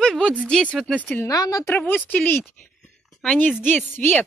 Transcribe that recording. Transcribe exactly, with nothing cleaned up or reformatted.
Вы вот здесь вот настелили. На, на траву стелить, а не здесь, Свет.